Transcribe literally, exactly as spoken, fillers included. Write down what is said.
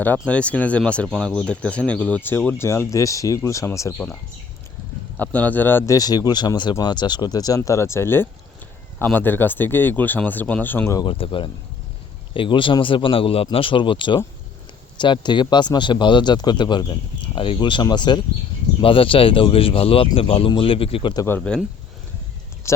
আর আপনার স্ক্রিনে যে মাছের পোনাগুলো দেখতেছেন, এগুলো হচ্ছে অরিজিনাল দেশি গুলশা মাছের পোনা। আপনারা যারা দেশি গুলশা মাছের পোনা চাষ করতে চান, তারা চাইলে আমাদের কাছ থেকে এই গুলশা মাছের পোনা সংগ্রহ করতে পারেন। এই গুলশা মাছের পোনাগুলো আপনার সর্বোচ্চ চার থেকে পাঁচ মাসে বাজারজাত করতে পারবেন। আর এই গুলশা মাছের বাজার চাহিদাও বেশ ভালো, আপনি ভালো মূল্যে বিক্রি করতে পারবেন।